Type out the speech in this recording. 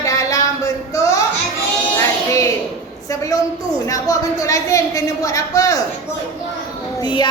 Dalam bentuk lazim. Sebelum tu nak buat bentuk lazim kena buat apa?